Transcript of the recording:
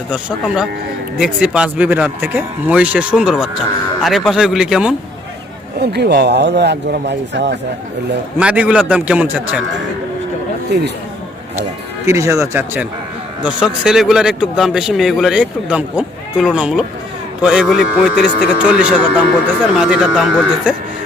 দর্শক, আমরা দেখছি পাঁচবিবির হাট থেকে মহিষের সুন্দর বাচ্চা। আর এ পাশেগুলি কেমন? কি বাবা, এক জোড়া মারি আছে। মাদিগুলোর দাম কেমন চাচ্ছেন? 30,000। 30,000 চাচ্ছেন। দর্শক, ছেলেগুলার একটু দাম বেশি, মেয়েগুলার একটু দাম কম তুলনামূলক। তো এগুলি 35 থেকে 40,000 দাম বলতেছে, আর মাদিটার দাম বলতেছে।